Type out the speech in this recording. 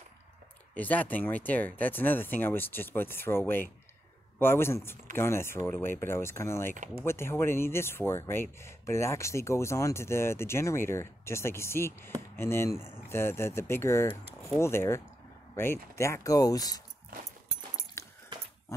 Is that thing right there. That's another thing I was just about to throw away. Well, I wasn't gonna throw it away, but I was kind of like, well, what the hell would I need this for, right? But it actually goes on to the generator, just like you see. And then the bigger hole there, right? That goes